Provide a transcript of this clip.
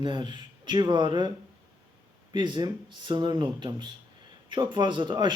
Civarı bizim sınır noktamız. Çok fazla da